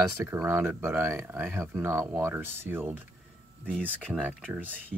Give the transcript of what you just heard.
Plastic around it, but I have not water sealed these connectors.